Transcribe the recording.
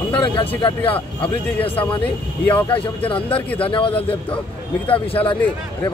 అందరం కలిసికట్టుగా అభివృద్ధి చేస్తామని ఈ అవకాశం ఇచ్చిన అందరికీ ధన్యవాదాలు తెలుపుతూ మిగతా విషయాలన్నీ రేపు.